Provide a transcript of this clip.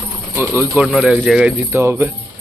ওই কর্নারে এক জায়গায় দিতে হবে।